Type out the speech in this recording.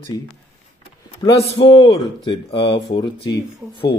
Plus 4 تبقى 44.